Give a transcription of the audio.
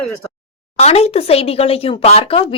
அனைத்து செய்திகளையும் பார்க்க.